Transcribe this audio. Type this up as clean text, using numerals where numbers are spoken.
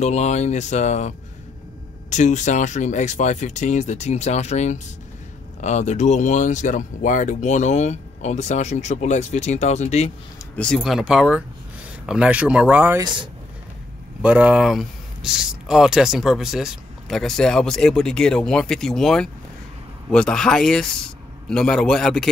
Line is two Soundstream X515s, the Team Soundstreams. They're dual ones, got them wired to 1 ohm on the Soundstream Triple X 15000D. Let's see what kind of power. I'm not sure my rise, but just all testing purposes. Like I said, I was able to get a 151, was the highest, no matter what application.